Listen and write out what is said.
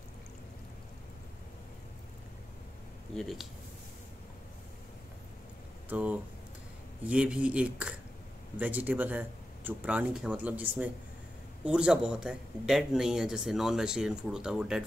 ये देखिए, तो ये भी एक वेजिटेबल है जो प्राणिक है, मतलब जिसमें ऊर्जा बहुत है, डेड नहीं है। जैसे non vegetarian food होता है वो डेड।